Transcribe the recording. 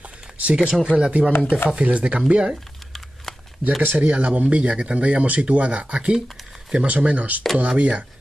Sí que son relativamente fáciles de cambiar, ya que sería la bombilla que tendríamos situada aquí, que más o menos todavía